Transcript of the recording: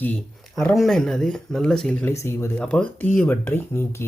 அறம்னா என்னது? நல்ல செயல்களை செய்வது. அப்போ தீயவற்றை நீக்கி.